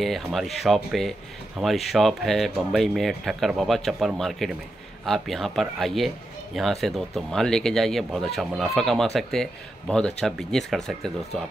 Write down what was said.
हमारी शॉप पे। हमारी शॉप है बम्बई में ठक्कर बाबा चप्पल मार्केट में। आप यहाँ पर आइए, यहाँ से दोस्तों माल लेके जाइए, बहुत अच्छा मुनाफा कमा सकते हैं, बहुत अच्छा बिजनेस कर सकते हैं दोस्तों आप।